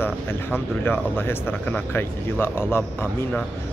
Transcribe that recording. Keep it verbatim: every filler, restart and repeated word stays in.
Elhamdulillah, Allah hestara kana kaj lila alav Amina.